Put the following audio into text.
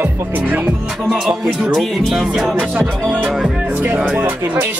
Fucking me. Fucking Droby, fam. Fucking.